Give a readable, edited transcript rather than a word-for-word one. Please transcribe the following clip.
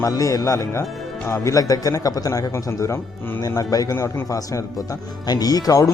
మళ్ళీ వెళ్ళాలి ఇంకా. వీళ్ళకి దగ్గరనే, కాకపోతే నాకే కొంచెం దూరం. నేను నాకు బైక్ ఉంది కాబట్టి నేను ఫాస్ట్గా వెళ్ళిపోతా. అండ్ ఈ క్రౌడ్.